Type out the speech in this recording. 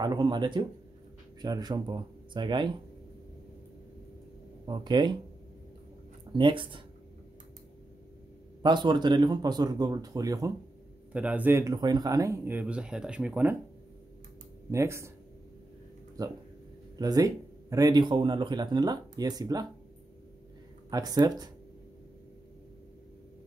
ባዕልኹም ማለት እዩ። ሻርሊ ሾምፖ ጸጋይ። Okay, next። Password ተደሊኹም password ክትገብሩ ትኽእሉ ኢኹም። ተዳ ዘየድሊ ኮይኑ ከዓነይ ብዙሕ ተኣሽሙ ኣይኮነን። Next። ስለዚ ready ይኸውን ኣለኹ ኢላትንላ፣ yes ይብላ፣ accept።